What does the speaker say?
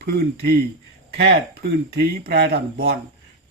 พื้นที่ เขตพื้นที่ ប្រែថាតំបន់។